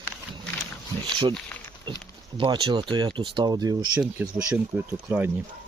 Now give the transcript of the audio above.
Якщо бачила, то я тут ставив дві вощинки, з вощинкою то крайні.